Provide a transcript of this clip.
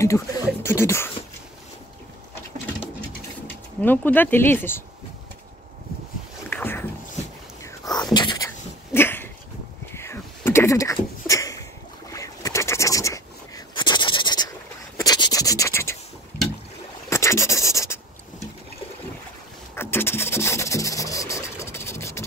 Ну куда ты лезешь?